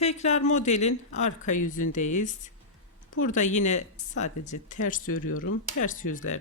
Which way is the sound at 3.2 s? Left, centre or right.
Left.